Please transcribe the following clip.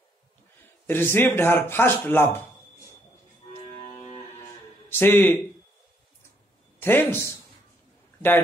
Received her first love. She thinks that